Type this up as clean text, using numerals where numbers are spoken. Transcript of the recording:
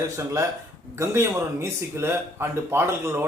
டைரக்ஷனில் கங்கை அமரன் மியூசிக்கில் அண்டு பாடல்களோட.